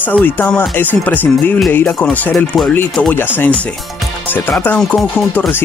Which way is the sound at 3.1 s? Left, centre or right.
Left.